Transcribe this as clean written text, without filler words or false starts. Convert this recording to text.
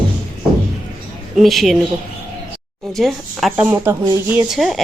মিশিয়ে নেব। এই যে আটা মতা হয়ে গিয়েছে।